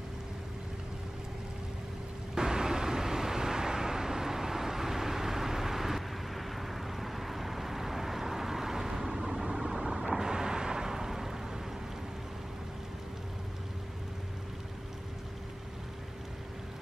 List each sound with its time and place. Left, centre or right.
2.3 s vehicle: right
10.1 s thunder: right